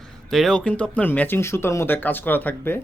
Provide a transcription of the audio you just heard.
তো এটাও কিন্তু আপনার ম্যাচিং সুতার মধ্যে কাজ করা থাকবে।